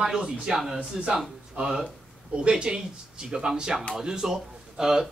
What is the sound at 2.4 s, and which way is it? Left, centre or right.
Speech, right.